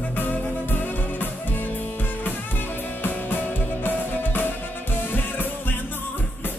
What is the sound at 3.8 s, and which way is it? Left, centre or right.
Music, left.